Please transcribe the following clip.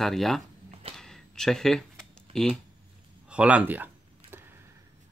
Szwajcaria, Czechy i Holandia.